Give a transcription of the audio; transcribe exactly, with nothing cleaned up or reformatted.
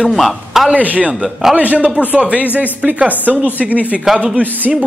Um mapa. A legenda. A legenda, por sua vez, é a explicação do significado dos símbolos.